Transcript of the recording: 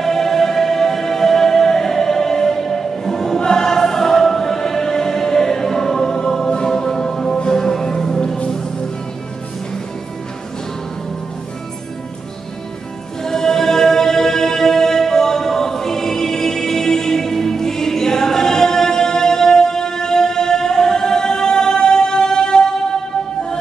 Un vaso nuevo. Te conocí y te amé.